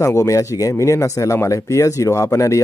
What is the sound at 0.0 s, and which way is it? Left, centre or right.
Speech, left.